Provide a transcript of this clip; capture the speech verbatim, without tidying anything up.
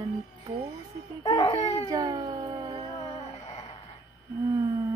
Yan po si Pipi Jojo. Mm.